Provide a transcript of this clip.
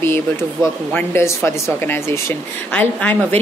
Be able to work wonders for this organization. I'm a very